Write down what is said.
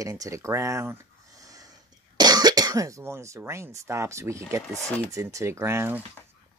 Into the ground. As long as the rain stops, we could get the seeds into the ground.